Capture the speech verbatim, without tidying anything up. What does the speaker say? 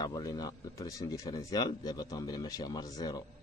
عبر لينا ال pression différentielle. دابا الطوموبيله ماشية marche zéro.